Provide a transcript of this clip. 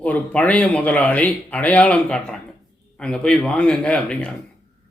ஒரு பழைய முதலாளி அடையாளம் காட்டுறாங்க, அங்கே போய் வாங்குங்க அப்படிங்கிறாங்க.